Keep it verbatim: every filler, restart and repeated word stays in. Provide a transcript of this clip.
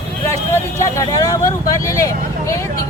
राष्ट्रवादीच्या घड्याळावर उभारलेले हे.